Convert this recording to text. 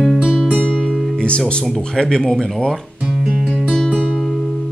Esse é o som do Ré bemol menor.